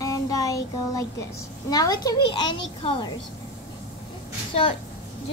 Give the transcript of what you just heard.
And I go like this. Now it can be any colors. So.